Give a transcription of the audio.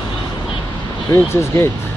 Princess Gate.